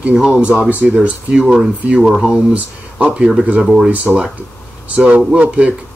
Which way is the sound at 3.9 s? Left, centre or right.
Right.